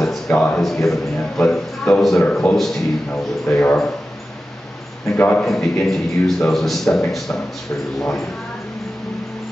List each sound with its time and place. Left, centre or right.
0.0 s a sound: centre
0.6 s a man's voice: centre
3.1 s speech: centre
5.1 s a man's voice: left
5.4 s a man's voice: centre